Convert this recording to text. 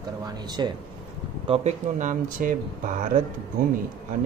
કરવાની છે. ટોપિકનું નામ છે ભારત ભૂમિ અને